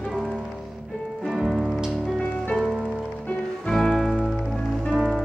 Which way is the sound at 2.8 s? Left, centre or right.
Centre.